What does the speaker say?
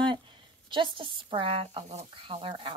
Just to spread a little color out.